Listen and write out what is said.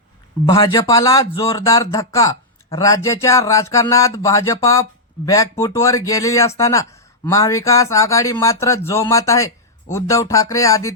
भाजपाला जोरदार धक्का. राज्याच्या राजकारणात भाजपा बॅकफुटवर गेलेली असताना महाविकास आघाडी मात्र जोमात आहे. उद्धव ठाकरे, आदित्य.